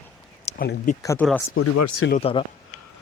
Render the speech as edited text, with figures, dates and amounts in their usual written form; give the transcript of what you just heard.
অনেক বিখ্যাত রাজপরিবার ছিল তারা।